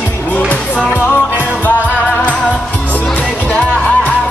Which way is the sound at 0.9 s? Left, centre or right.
Left.